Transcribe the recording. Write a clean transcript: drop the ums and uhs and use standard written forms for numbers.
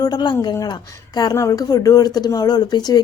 കൂടെയുള്ള അംഗങ്ങളാണ്. കാരണം അവൾക്ക് ഫുഡ് കൊടുത്തിട്ടും അവൾ ഒളിപ്പിച്ച്.